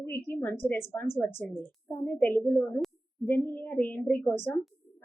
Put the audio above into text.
మూవీకి మంచి రెస్పాన్స్ వచ్చింది. కానీ తెలుగులోనూ జెనీలియా రీ ఎంట్రీ కోసం.